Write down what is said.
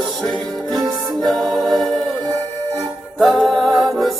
Наших піснях та не.